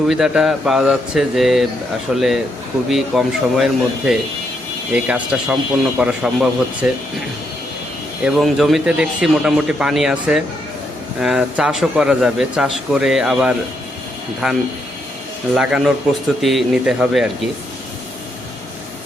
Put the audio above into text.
সুবিধাটা পাওয়া যাচ্ছে যে আসলে খুবই কম সময়ের মধ্যে এই কাজটা সম্পন্ন করা সম্ভব হচ্ছে। এবং জমিতে দেখছি মোটামুটি পানি আছে, চাষও করা যাবে। চাষ করে আবার ধান লাগানোর প্রস্তুতি নিতে হবে আর কি।